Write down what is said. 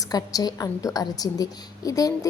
Cut చేయి అంటూ అరిచింది. ఇదేంటి?